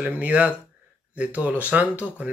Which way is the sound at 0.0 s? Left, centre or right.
Right.